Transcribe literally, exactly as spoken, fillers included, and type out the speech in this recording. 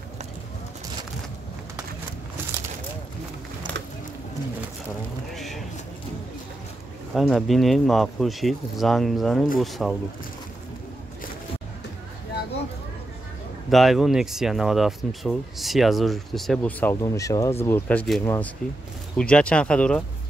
Айна бинед, маъқул шид, занг мезанем, бо савдо. Дайво Нексия наваду ҳафтум сол, си ҳазор гуфтасе, бо савдо мешавад. Сборкаш германский. Ҳуҷҷат чанд қа дорад?